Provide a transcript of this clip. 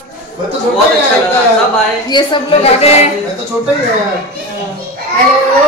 मैं तो छोटा ही है, सब आए। ये सब लोग आ गए। मैं तो छोटा ही है। हेलो।